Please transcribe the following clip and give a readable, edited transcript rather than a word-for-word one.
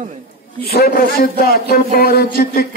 सुप्रसिद्ध अतुल पवार यांची ती.